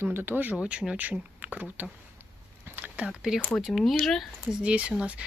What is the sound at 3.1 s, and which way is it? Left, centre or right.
Speech, centre.